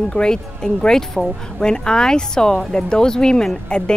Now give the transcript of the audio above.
and grateful when I saw that those women at the